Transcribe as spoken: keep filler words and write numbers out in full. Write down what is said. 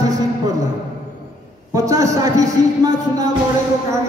Seat पर्ला। पचास साठी सिटमा चुनाव लडेको काङ्ग्रेस।